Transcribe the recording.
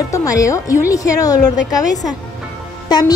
Mareo y un ligero dolor de cabeza. También.